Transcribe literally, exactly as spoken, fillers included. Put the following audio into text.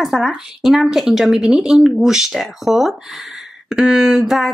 مثلا اینم که اینجا می‌بینید این گوشته، خب و.